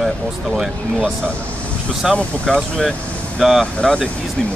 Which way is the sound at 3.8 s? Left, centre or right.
Centre.